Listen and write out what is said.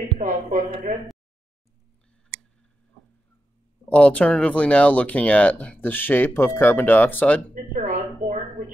Call 400. Alternatively, now looking at the shape of carbon dioxide. Mr. Osborne, would